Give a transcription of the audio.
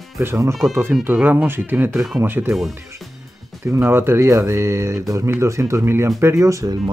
Pesa unos 400 gramos y tiene 3,7 voltios. Tiene una batería de 2200 miliamperios, el